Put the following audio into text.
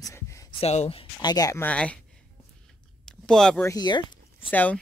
So I got my Barbara here. So.